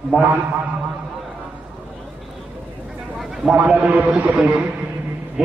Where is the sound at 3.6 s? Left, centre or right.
Right.